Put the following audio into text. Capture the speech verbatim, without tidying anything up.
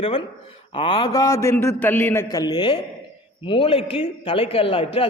ஆகாதென்று தள்ளின கல்லே மூலைக்கு தலைக்கல்லாயிற்று.